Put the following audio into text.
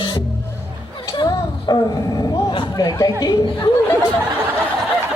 เออ เหนื่อยใจจริง